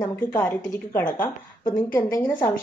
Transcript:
നമുക്ക് കാര്യത്തിലേക്ക് കടക്കാം. അപ്പോൾ നിങ്ങൾക്ക് എന്തെങ്കിലും സംശയം